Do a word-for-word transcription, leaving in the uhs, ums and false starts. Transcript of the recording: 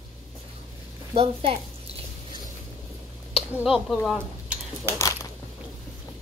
Boba Fett. I'm gonna put it on.